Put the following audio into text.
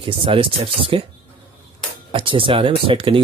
सारे स्टेप्स इसके अच्छे से आ रहे हैं। सेट करने की।